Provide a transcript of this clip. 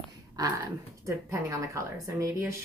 depending on the color. So navy is